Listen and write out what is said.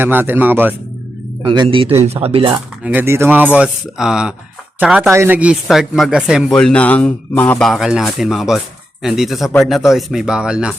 Natin mga boss. Hanggang dito yun sa kabila. Hanggang dito mga boss. Tsaka tayo nag-start mag-assemble ng mga bakal natin mga boss. And dito sa part na to is may bakal na.